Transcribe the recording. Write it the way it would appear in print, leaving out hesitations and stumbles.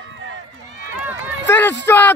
Finish strong.